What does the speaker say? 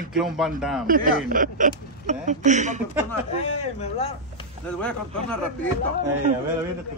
Clone Van Damme. Les voy a contar una rapidito. A ver, aviéntatela.